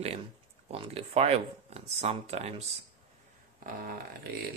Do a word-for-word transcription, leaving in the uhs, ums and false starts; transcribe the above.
Only five, and sometimes uh, really.